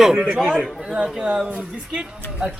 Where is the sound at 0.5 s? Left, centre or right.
Right.